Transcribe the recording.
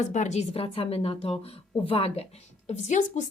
Bardziej zwracamy na to uwagę. W związku z